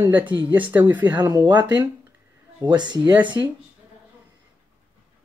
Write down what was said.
التي يستوي فيها المواطن والسياسي.